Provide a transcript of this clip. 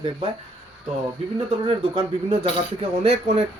দেখবা। তো বিভিন্ন ধরনের দোকান বিভিন্ন জায়গা থেকে অনেক অনেক।